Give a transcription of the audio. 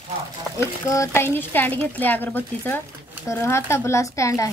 एक ताईनी स्टँड घेतले अगरबत्तीचं, तर हा तबला स्टँड आहे.